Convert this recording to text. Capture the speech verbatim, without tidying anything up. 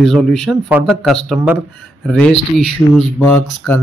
Resolution for the customer raised issues, bugs,